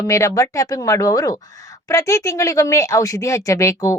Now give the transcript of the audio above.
Rubber tapping ಮಾಡುವವರು ಪ್ರತಿ ತಿಂಗಳಿಗೊಮ್ಮೆ ಔಷಧಿ ಹಚ್ಚಬೇಕು.